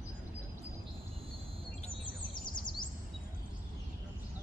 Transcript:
(no speech)